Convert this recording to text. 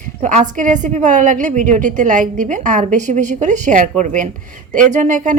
তো আজকের রেসিপি ভালো লাগলে ভিডিওটিতে লাইক দিবেন আর বেশি বেশি করে শেয়ার করবেন। তো এর জন্য এখানে